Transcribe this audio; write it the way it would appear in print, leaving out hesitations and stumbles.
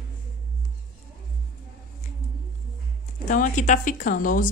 Então, aqui tá ficando, ó, os